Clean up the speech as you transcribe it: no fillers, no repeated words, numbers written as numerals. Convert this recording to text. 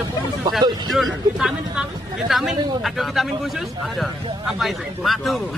Sudah tidur. Vitamin, ada vitamin khusus? Ada. Apa itu? Madu.